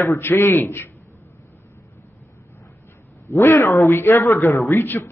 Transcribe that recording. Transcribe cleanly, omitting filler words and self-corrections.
Ever change? When are we ever going to reach a